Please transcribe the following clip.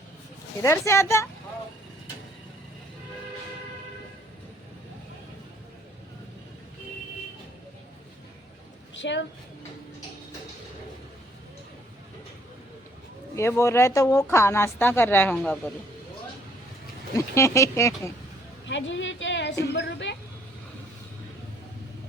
इधर से आता. शेव. ये बोल रहा है तो वो खा नाश्ता कर रहा होगा बोले. ह्याचे 100 रुपये.